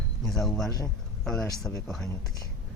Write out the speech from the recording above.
Nie zauważy? Leż sobie, kochaniutki.